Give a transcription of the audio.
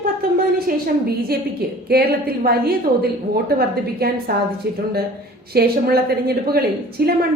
19-ന് ശേഷം ബിജെപിക്ക് കേരളത്തിൽ വലിയ തോതിൽ വോട്ട് വർദ്ധിപ്പിക്കാൻ സാധിച്ചിട്ടുണ്ട്. ശേഷമുള്ള തെരഞ്ഞെടുപ്പുകളിൽ ചില